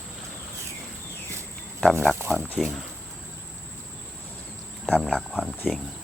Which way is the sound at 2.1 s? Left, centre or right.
Right.